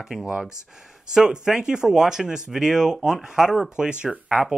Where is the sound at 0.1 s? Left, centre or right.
Centre.